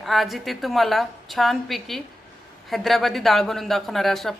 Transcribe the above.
आज इथे तुम्हाला छानपैकी हैदराबादी डाळ बनवून दाखवणार आहे. अशा.